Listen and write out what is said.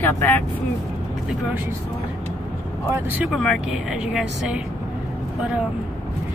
Got back from the grocery store, or the supermarket, as you guys say. But.